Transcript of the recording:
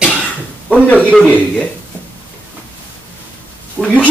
음력 1월이에요, 이게. 그리고